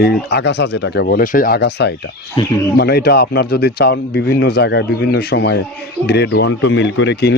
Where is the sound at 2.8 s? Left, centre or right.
Left.